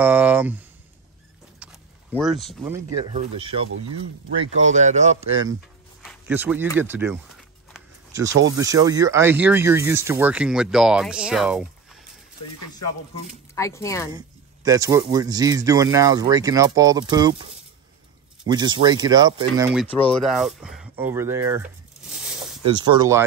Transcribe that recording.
Let me get her the shovel. You rake all that up and guess what you get to do? Just hold the shovel. I hear you're used to working with dogs, so. So you can shovel poop? I can. That's what Z's doing now is raking up all the poop. We just rake it up and then we throw it out over there as fertilizer.